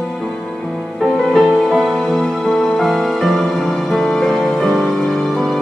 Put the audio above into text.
(no speech)